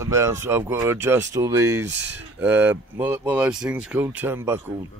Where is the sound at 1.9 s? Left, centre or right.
Right.